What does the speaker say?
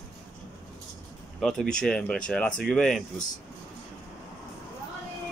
L'8 dicembre c'è Lazio-Juventus.